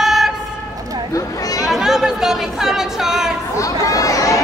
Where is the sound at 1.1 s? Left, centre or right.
Left.